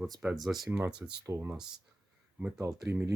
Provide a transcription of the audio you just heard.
25 за 17 100 у нас метал 3 мм.